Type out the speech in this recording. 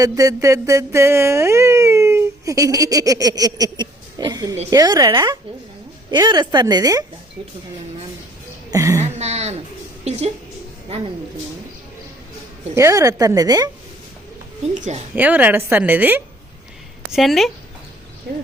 ఎవరాడా? ఎవరు వస్తాండేది? పిలుచు నాన్న. ఎవరు వస్తాండేది? పిలిచా. ఎవరు ఆడొస్తాండేది? చండి.